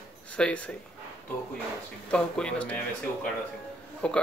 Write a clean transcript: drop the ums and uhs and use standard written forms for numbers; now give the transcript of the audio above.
सही सही। Tohoku university में। Tohoku university. मैं वैसे ओकाड़ा से हूँ।